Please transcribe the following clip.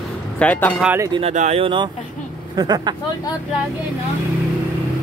Kahit tanghali, dinadayo, no? Sold out lagi, no?